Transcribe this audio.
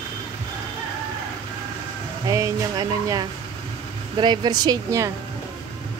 Ayan yung ano niya. Driver shade niya.